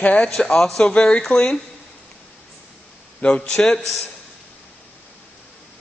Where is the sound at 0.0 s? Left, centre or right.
Left.